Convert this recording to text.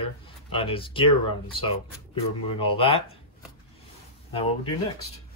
On his gear run, so we were removing all that. Now what we do next?